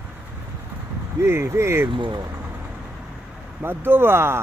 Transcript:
Vieni, fermo! Ma dove vai?